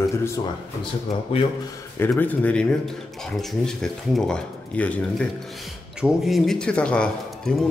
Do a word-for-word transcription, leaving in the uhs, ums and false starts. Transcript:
보여드릴 수가 있을 것 같고요. 엘리베이터 내리면 바로 주인세대 통로가 이어지는데 저기 밑에다가 대문.